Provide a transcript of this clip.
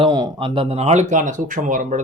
அந்தந்த நாளுக்கான சூக்ஷமம் வரும்பொழுது.